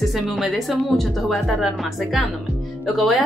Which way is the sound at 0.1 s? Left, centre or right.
Centre.